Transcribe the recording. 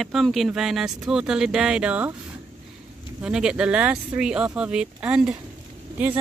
My pumpkin vine has totally died off. I'm gonna get the last three off of it, and there's